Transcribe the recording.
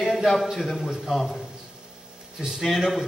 Stand up to them with confidence. To stand up with